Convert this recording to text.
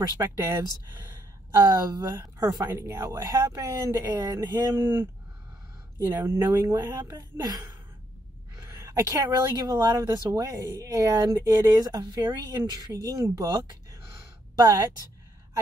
Perspectives of her finding out what happened and him, you know, knowing what happened. I can't really give a lot of this away, and it is a very intriguing book, but I